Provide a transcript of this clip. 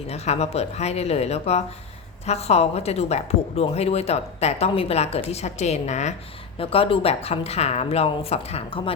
นะคะ มาเปิดไพ่ได้เลย แล้วก็ ถ้า call ก็จะดูแบบผูกดวงให้ด้วยแต่ต้องมีเวลาเกิดที่ชัดเจนนะ แล้วก็ดูแบบคำถามลองสอบถามเข้ามา